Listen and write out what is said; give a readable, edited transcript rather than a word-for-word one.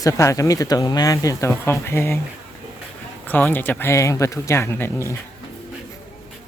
เสื้อผ้าก็มีแต่ตัวงามๆ เพียงแต่ว่าของแพง ของอยากจะแพงเบิดทุกอย่างแหละนี่